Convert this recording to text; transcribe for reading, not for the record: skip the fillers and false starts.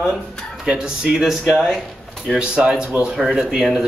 Get to see this guy. Your sides will hurt at the end of the